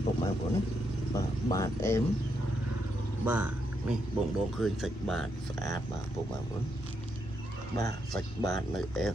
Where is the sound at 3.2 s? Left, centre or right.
Centre.